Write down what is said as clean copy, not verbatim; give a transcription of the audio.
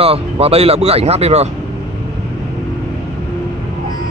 Và đây là bức ảnh HDR.